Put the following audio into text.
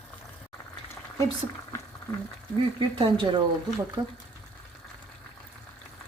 Hepsi büyük bir tencere oldu. Bakın.